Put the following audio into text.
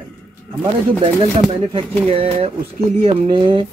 हमारा जो बैंगल का मैन्युफैक्चरिंग है उसके लिए हमने